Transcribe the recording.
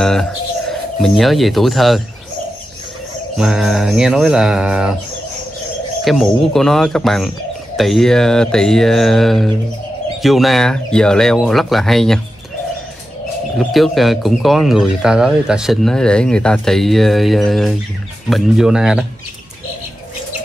Mình nhớ về tuổi thơ. Mà nghe nói là cái mũ của nó các bạn, tị zona giờ leo rất là hay nha. Lúc trước cũng có người ta tới người ta xin để người ta trị bệnh zona đó.